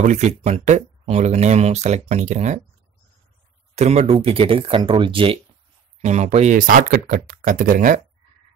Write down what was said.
Double click பண்ணிட்டு உங்களுக்கு நேமும் செலக்ட் பண்ணிக்கிறேங்க. திரும்ப டூப்ளிகேட்டுக்கு கண்ட்ரோல் ஜே. நம்ம போய் ஷார்ட்கட் கற்றுக்கிறங்க.